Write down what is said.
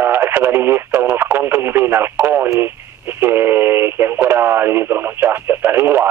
È stata richiesta uno sconto di pena al CONI che ancora deve pronunciarsi a tal riguardo.